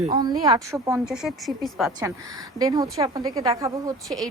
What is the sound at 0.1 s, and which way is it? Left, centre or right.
A woman's voice, centre.